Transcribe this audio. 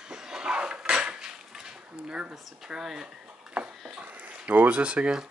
I'm nervous to try it. What was this again?